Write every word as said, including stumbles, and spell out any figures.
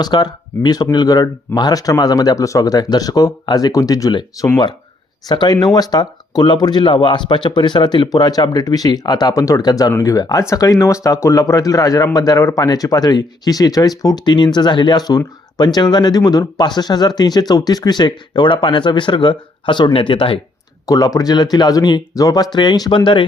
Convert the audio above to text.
नमस्कार, मी स्वप्नील गरड, महाराष्ट्र माझामध्ये आपलं स्वागत आहे. दर्शको, आज एकोणतीस जुलै सोमवार सकाळी नऊ वाजता कोल्हापूर जिल्हा व आसपासच्या परिसरातील पुराच्या अपडेटविषयी आता आपण थोडक्यात जाणून घेऊया. आज सकाळी नऊ वाजता कोल्हापुरातील राजाराम बंधाऱ्यावर पाण्याची पातळी ही शेहेचाळीस फूट तीन इंच झालेली असून पंचगंगा नदीमधून पासष्ट हजार तीनशे चौतीस क्युसेक एवढा पाण्याचा विसर्ग हा सोडण्यात येत आहे. कोल्हापूर जिल्ह्यातील अजूनही जवळपास त्र्याऐंशी बंधारे.